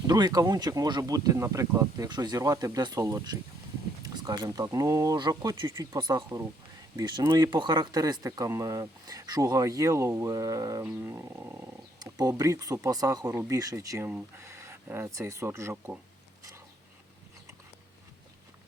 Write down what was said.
Другий кавунчик може бути, наприклад, якщо зірвати, буде солодший, скажімо так. Ну, Жако чуть-чуть по сахару більше. Ну і по характеристикам Шуга Yellow, по бріксу, по сахару більше, ніж цей сорт Жако.